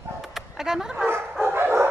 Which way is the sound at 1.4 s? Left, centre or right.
Right.